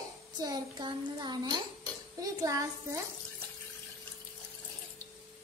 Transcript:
ചേർക്കാവുന്നതാണ്. ഒരു ഗ്ലാസ്.